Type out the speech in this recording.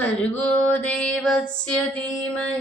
भर्गो देवस्य धीमहि।